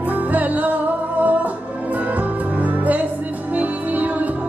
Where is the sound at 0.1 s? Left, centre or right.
Right.